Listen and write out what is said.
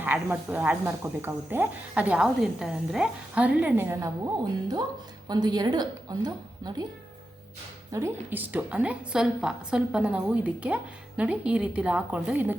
Add ಮಾಡ್ಕೋಬೇಕಾಗುತ್ತೆ. ಅದು ಯಾವುದು ಅಂತ ಅಂದರೆ ಹರಳೆಣ್ಣೆನ ನಾವು ಒಂದು ಒಂದು ಎರಡು ಒಂದು ನೋಡಿ ನೋಡಿ ಇಷ್ಟು ಅಂದರೆ ಸ್ವಲ್ಪ ಸ್ವಲ್ಪನ ನಾವು ಇದಕ್ಕೆ ನೋಡಿ ಈ ರೀತಿಲಿ ಹಾಕ್ಕೊಂಡು ಇದನ್ನ.